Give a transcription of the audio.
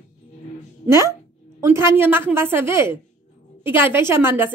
Ne? Und kann hier machen, was er will. Egal welcher Mann das